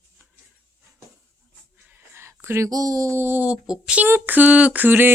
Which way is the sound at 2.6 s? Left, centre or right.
Right.